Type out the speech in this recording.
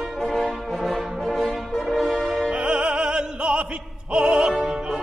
E la vittoria.